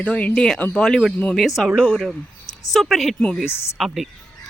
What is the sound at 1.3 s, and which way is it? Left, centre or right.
Speech, centre.